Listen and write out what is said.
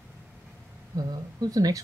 Who's the next